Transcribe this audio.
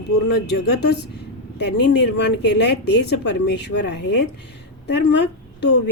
संपूर्ण जगतच त्यांनी निर्माण केलं आहे, तेच परमेश्वर आहेत. तर मग तो.